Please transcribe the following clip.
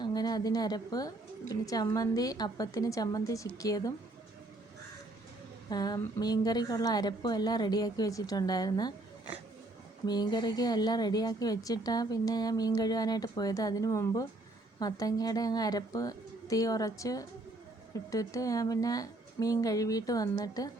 അങ്ങനെ അതിനരപ്പ്, പിന്നെ ചമ്മന്തി, അപ്പത്തിന് ചമ്മന്തി ചിക്കിയതും മീൻകറിക്കുള്ള അരപ്പും എല്ലാം റെഡിയാക്കി വെച്ചിട്ടുണ്ടായിരുന്നു. മീൻകറിക്ക് എല്ലാം റെഡിയാക്കി വെച്ചിട്ടാണ് പിന്നെ ഞാൻ മീൻ കഴുകാനായിട്ട് പോയത്. അതിന് മുമ്പ് മത്തങ്ങയുടെ അങ്ങ് അരപ്പ് തീ ഉറച്ച് ഇട്ടിട്ട് ഞാൻ പിന്നെ മീൻ കഴുകിയിട്ട് വന്നിട്ട്.